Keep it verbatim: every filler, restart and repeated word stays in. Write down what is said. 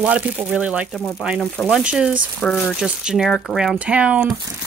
A lot of people really liked them. Were buying them for lunches, for just generic around town.